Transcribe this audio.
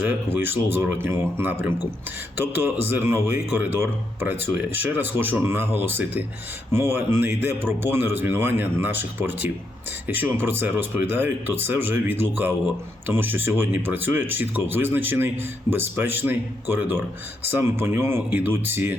Вийшло у зворотньому напрямку. Тобто зерновий коридор працює. Ще раз хочу наголосити: мова не йде про повне розмінування наших портів. Якщо вам про це розповідають, то це вже від лукавого, тому що сьогодні працює чітко визначений безпечний коридор. Саме по ньому йдуть ці.